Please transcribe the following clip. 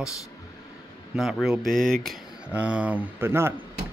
Not real big, but not.